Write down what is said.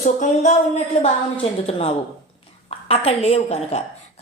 సుఖంగా ఉన్నట్లు భావన చెందుతున్నావు, అక్కడ లేవు కనుక.